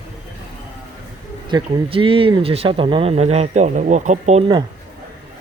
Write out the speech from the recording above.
Ces kuv ntsib me ntsis sab tom no, no yog tej zaum lawv ua qhaub poob na.